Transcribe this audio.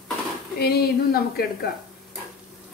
ഇനി ഇതും നമുക്ക് എടുക്കാം.